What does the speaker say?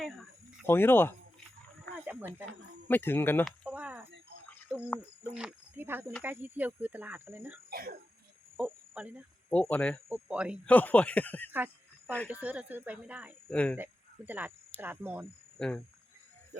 ค่ะ ของฮีโร่อะ น่าจะเหมือนกันค่ะ ไม่ถึงกันเนาะ เพราะว่าตรงที่พักตรงนี้ใกล้ที่เที่ยวคือตลาดอะไรนะโอะอะไรนะ โอ้อะไร โอปอย โอ้ย ค่ะพอเราจะ search เรา search ไปไม่ได้ เออ แต่เป็นตลาดมอญ เออ